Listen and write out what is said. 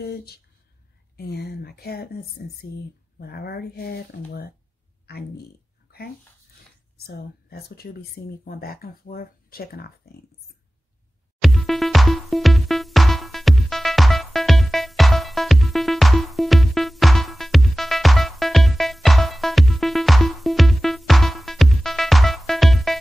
And my cabinets and see what I already have and what I need, okay? So that's what you'll be seeing me going back and forth, checking off things.